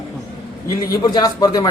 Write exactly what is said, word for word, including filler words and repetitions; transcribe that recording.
ಇಲ್ಲಿ ಇಬ್ಬರು ಜನ ಸ್ಪರ್ಧೆ.